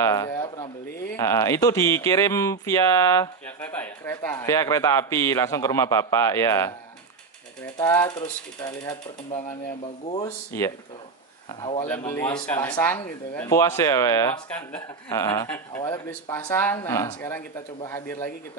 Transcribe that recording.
Ya, pernah beli. Itu dikirim via kereta ya? Kereta. Via kereta api langsung ke rumah Bapak ya. Ya, kereta, terus kita lihat perkembangannya bagus. Gitu. Awalnya beli sepasang gitu kan. Puas ya, Pak ya. Puaskan. Awalnya beli sepasang, nah sekarang kita coba hadir lagi, kita